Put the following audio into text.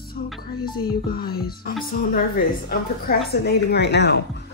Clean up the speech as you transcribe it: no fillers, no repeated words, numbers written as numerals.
So crazy, you guys. I'm so nervous. I'm procrastinating right now.